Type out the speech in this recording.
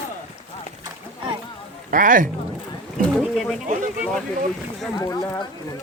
ไป รอเก็บอยู่ที่ด้านบนนะครับ